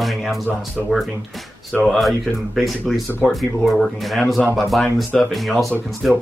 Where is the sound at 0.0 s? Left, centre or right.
Centre.